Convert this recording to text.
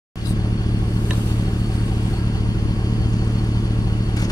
(no speech)